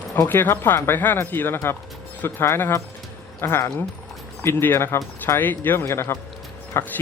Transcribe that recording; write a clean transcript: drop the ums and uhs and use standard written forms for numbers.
โอเคครับผ่านไป 5 นาทีแล้วนะครับ สุดท้ายนะครับ อาหาร อินเดียนะครับ ใช้เยอะเหมือนกันนะครับ ผักชี